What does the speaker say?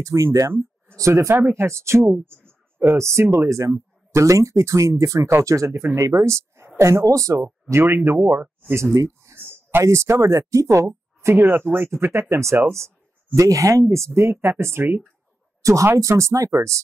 Between them. So the fabric has two symbolism, the link between different cultures and different neighbors. And also during the war recently, I discovered that people figured out a way to protect themselves. They hang this big tapestry to hide from snipers.